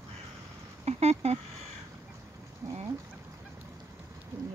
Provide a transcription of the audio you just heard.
Eh?